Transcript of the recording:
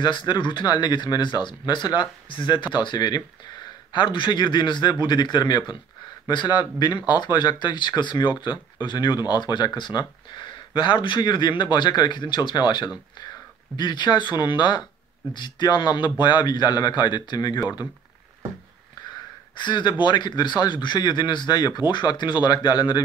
Egzersizleri rutin haline getirmeniz lazım. Mesela size tavsiye vereyim. Her duşa girdiğinizde bu dediklerimi yapın. Mesela benim alt bacakta hiç kasım yoktu. Özeniyordum alt bacak kasına. Ve her duşa girdiğimde bacak hareketini çalışmaya başladım. 1-2 ay sonunda ciddi anlamda bayağı bir ilerleme kaydettiğimi gördüm. Siz de bu hareketleri sadece duşa girdiğinizde yapın. Boş vaktiniz olarak değerlendirebilirsiniz.